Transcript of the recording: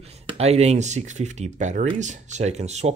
18650 batteries, so you can swap